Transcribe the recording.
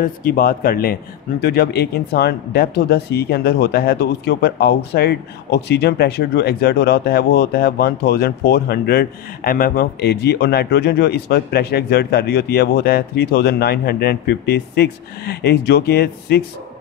की बात कर लें तो जब एक इंसान depth of the सी के अंदर होता है तो उसके ऊपर outside oxygen pressure जो एग्जर्ट हो रहा होता है वो होता है 1400 mm of Hg और नाइट्रोजन जो इस वक्त प्रेशर एग्जर्ट कर रही होती है वो होता है 3956, जो कि 6।